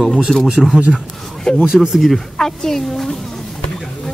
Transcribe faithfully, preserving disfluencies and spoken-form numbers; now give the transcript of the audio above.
面白い面白い面白い面白すぎる。あっちの。